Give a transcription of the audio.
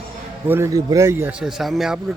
Already ભરાઈ ગયા છે. સામે આપણું.